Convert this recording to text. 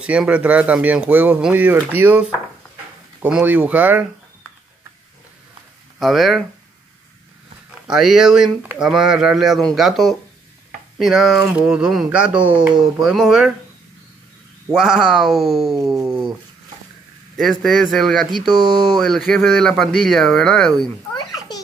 Siempre trae también juegos muy divertidos. Cómo dibujar. A ver. Ahí, Edwin, vamos a agarrarle a Don Gato. Mira, Don Gato. ¿Podemos ver? ¡Wow! Este es el gatito, el jefe de la pandilla, ¿verdad, Edwin?